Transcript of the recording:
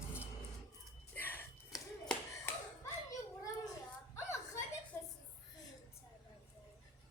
Oğlum bence vuramıyor. Ama kaybetmesin. Yeter bence.